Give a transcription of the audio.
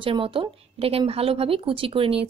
মতন। এটাকে আমি ভালোভাবে কুচি করে নিয়েছি।